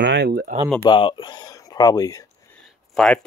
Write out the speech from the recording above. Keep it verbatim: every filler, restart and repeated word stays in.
I, I'm about probably five.